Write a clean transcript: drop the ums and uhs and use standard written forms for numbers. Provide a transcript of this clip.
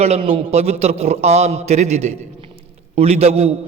ಪವಿತ್ರ ಕುರ್ಆನ್ ತೆರೆದಿದೆ. ಉಳಿದವು.